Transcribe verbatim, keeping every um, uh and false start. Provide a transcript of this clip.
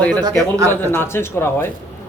এটা কেবলগুলো যদি না চেঞ্জ করা হয়।